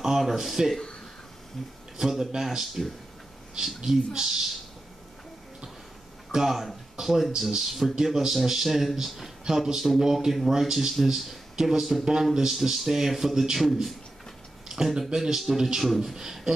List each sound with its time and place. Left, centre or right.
0.0 s speech: centre
2.0 s speech: centre
6.3 s speech: centre
14.7 s a sound: centre
15.1 s speech: centre